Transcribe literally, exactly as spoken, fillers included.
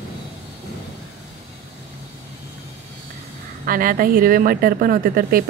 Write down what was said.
आणि आता हिरवे मटर पण होते तर ते.